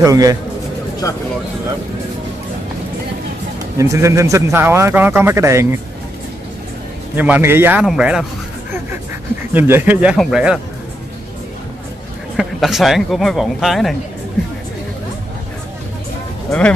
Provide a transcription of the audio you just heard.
Thương ghê. Nhìn xinh xinh xinh xinh sao á, có mấy cái đèn. Nhưng mà anh nghĩ giá nó không rẻ đâu. Nhìn vậy giá không rẻ đâu. Đặc sản của mấy bọn Thái này. Mấy.